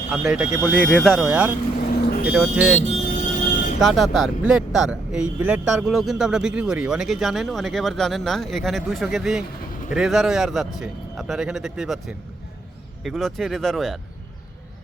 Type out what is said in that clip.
আমরা এটাকে বলি রেজার ওয়্যার। এটা হচ্ছে কাটা তার, ব্লেড তার। এই ব্লেড তারগুলো কিন্তু আমরা বিক্রি করি, অনেকেই জানেন, অনেকে আবার জানেন না। এখানে 200 কেজি রেজার ওয়্যার যাচ্ছে, আপনারা এখানে দেখতেই পাচ্ছেন। এগুলো হচ্ছে রেজার ওয়্যার।